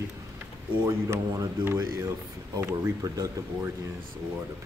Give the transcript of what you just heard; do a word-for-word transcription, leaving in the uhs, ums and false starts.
Or you don't want to do it if over reproductive organs or the